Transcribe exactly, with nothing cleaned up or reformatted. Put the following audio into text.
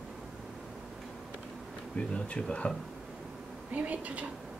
Wait, ah, check the heart. Wait, wait, Jojo.